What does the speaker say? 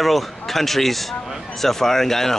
Several countries so far and gotten a